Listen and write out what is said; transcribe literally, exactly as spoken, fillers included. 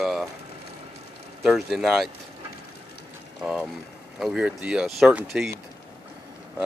Uh, Thursday night, um, over here at the uh, Certainteed. Uh,